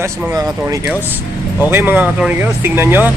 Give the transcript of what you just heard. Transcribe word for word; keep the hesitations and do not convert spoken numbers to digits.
Mga ka-Tornikels. Okay mga ka-Tornikels, tingnan nyo.